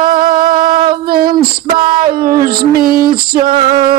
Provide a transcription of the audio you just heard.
inspires me so.